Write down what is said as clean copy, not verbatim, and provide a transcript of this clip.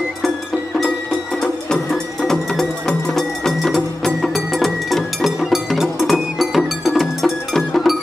(no speech)